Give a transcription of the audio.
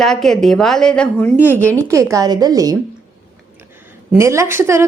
ಇಲಾಖೆ ದೇವಾಲಯದ ಹುಂಡಿ ಎಣಿಕೆ ಕಾರ್ಯದಲ್ಲಿ ನಿರ್ಲಕ್ಷ್ಯ.